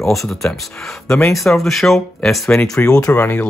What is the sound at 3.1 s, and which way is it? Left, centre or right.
Speech, left.